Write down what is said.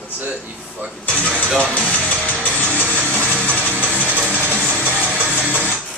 That's it, you fucking Done.